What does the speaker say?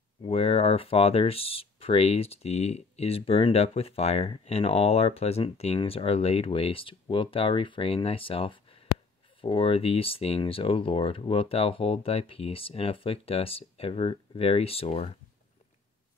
Where our fathers praised thee is burned up with fire, and all our pleasant things are laid waste. Wilt thou refrain thyself for these things, O Lord? Wilt thou hold thy peace, and afflict us ever very sore?